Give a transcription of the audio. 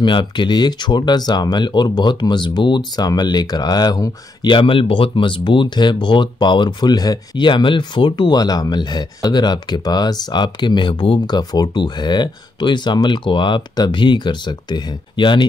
मैं आपके लिए एक छोटा सा अमल और बहुत मजबूत सा अमल लेकर आया हूँ। यह अमल बहुत मजबूत है, बहुत पावरफुल है। यह अमल फ़ोटो वाला अमल है। अगर आपके पास आपके महबूब का फ़ोटो है तो इस अमल को आप तभी कर सकते हैं, यानी।